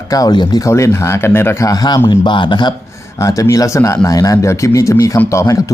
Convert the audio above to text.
เก้าเหลี่ยมที่เขาเล่นหากันในราคา 50,000 บาทนะครับอาจจะมีลักษณะไหนนะ เดี๋ยวคลิปนี้จะมีคำตอบให้กับ